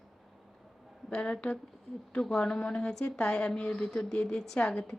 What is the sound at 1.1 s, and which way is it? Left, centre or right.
A woman's voice, left.